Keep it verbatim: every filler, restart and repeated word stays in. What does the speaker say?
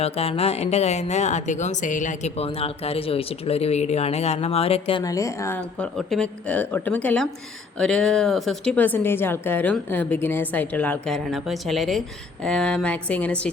കാരണം എന്റെ കയ്യിൽ നിന്ന് അധികവും സെയിലാക്കി പോകുന്ന ആൾക്കാർ ചോദിച്ചിട്ടുള്ളൊരു വീഡിയോ ആണ്. കാരണം അവരൊക്കെ പറഞ്ഞാൽ ഒട്ടുമിക്ക ഒട്ടുമിക്കെല്ലാം ഒരു ഫിഫ്റ്റി പെർസെൻറ്റേജ് ആൾക്കാരും ബിഗിനേഴ്സ് ആയിട്ടുള്ള ആൾക്കാരാണ്. അപ്പോൾ ചിലർ മാക്സി ഇങ്ങനെ സ്റ്റിച്ച്.